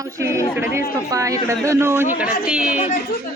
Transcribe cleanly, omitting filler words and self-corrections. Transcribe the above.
मावशी इकडे, दिस पप्पा इकडे, धनू इकडे, ती.